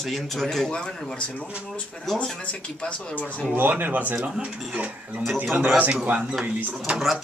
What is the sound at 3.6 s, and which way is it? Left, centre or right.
Speech, right.